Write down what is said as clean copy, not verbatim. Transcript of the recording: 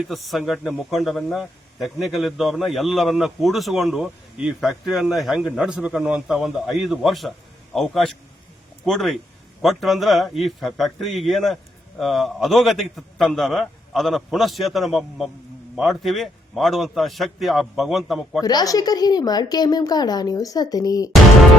ರೈತ ಸಂಘಟನೆ ಮುಖಂಡರನ್ನ, ಟೆಕ್ನಿಕಲ್ ಇದ್ದವ್ರನ್ನ ಎಲ್ಲರನ್ನ ಕೂಡಿಸಿಕೊಂಡು ಈ ಫ್ಯಾಕ್ಟರಿಯನ್ನ ಹೆಂಗ್ ನಡೆಸಬೇಕನ್ನುವಂತ ಒಂದು 5 ವರ್ಷ ಅವಕಾಶ ಕೊಡ್ರಿ. ಕೊಟ್ರಂದ್ರ ಈ ಫ್ಯಾಕ್ಟರಿ ಈಗೇನ ಅಧೋಗತಿಗೆ ತಂದಾರ, ಅದನ್ನ ಪುನಶ್ಚೇತನ ಮಾಡ್ತೀವಿ. ಮಾಡುವಂತ ಶಕ್ತಿ ಆ ಭಗವಂತ ನಮಗೆ ಕೊಟ್ಟ. Rajashekhar Hiremath, KMM Kannada news, Athani.